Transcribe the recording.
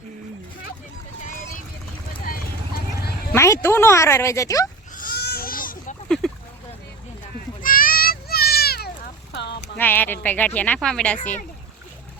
માહી, તું નો હારો હારવાઈ જતી હો. ના યાર, ભાઈ ગાંઠિયા નાખવા મળ્યા છે.